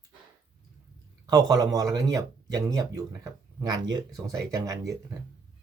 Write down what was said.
เข้าคอรมอแล้วก็เงียบยังเงียบอยู่นะครับ งานเยอะสงสัยจะงานเยอะนะ